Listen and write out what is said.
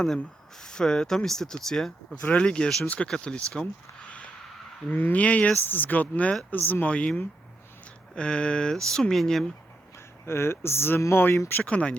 W tą instytucję, w religię rzymskokatolicką, nie jest zgodne z moim sumieniem, z moim przekonaniem.